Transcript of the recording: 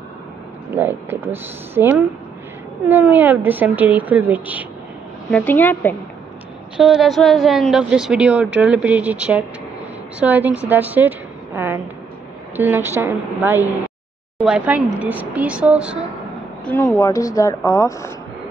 Like it was same. And then we have this empty refill, which nothing happened. So that was the end of this video, drillability check. So I think so that's it, and till next time, bye. So I find this piece also, don't know what is that off.